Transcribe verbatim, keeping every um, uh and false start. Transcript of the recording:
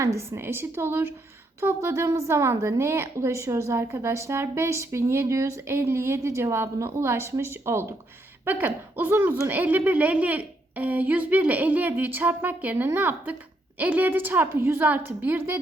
Kendisine eşit olur. Topladığımız zaman da neye ulaşıyoruz arkadaşlar? beş bin yedi yüz elli yedi cevabına ulaşmış olduk. Bakın uzun uzun elli bir ile elli, yüz bir ile elli yediyi çarpmak yerine ne yaptık? elli yedi çarpı yüz artı bir dedik.